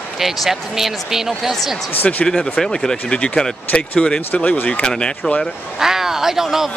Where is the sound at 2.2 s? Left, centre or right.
Centre; by 4.8 s left.